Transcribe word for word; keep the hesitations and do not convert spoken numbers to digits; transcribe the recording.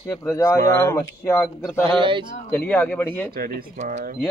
प्रजायामस्याग्रतः। चलिए आगे बढ़िए। ये।